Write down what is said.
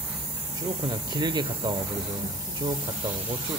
쭉 그냥 길게 갔다 와버리세요. 쭉 갔다 오고 쭉.